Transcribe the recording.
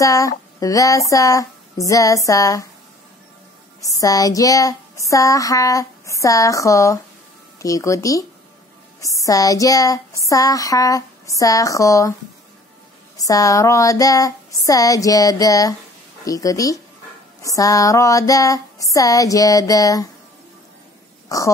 Zasa, zasa. Saja, saha, sakho. Diikuti saja, saha, sakho. Saroda, sajada. Diikuti saroda, sajada.